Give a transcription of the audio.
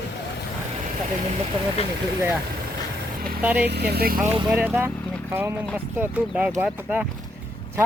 અત્યારે હિંમતનગરમાંથી નીકળી ગયા. અત્યારે એક કેમ્પે ખાવા ઉભા રહ્યા હતા અને ખાવામાં મસ્ત હતું, દાળ ભાત હતા.